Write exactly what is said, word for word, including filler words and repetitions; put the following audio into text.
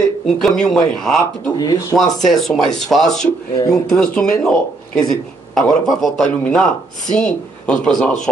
Um caminho mais rápido, Isso. um acesso mais fácil é. e um trânsito menor. Quer dizer, agora vai voltar a iluminar? Sim, nós precisamos.